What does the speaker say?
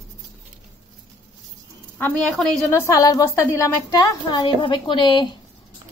আমি এখন এই জন্য সালার বস্তা দিলাম একটা, আর এভাবে করে।